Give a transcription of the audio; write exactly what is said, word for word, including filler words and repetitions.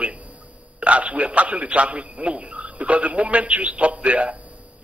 As we are passing the traffic, move. Because the moment you stop there,